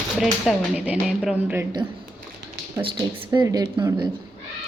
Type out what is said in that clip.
Bread ತಗೊಂಡಿದ್ದೇನೆ, brown bread. First expiry date ನೋಡಬೇಕು.